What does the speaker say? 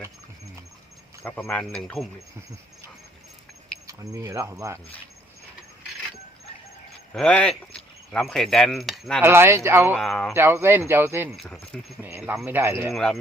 ก็ประมาณ 1 ทุ่มนี่ มันมีอยู่แล้วผมว่า เฮ้ย ล้ำเขตแดนนั่น อะไร จะเอาเส้น จะเอาเส้น แหม ล้ำไม่ได้เลยอะ ล้ำ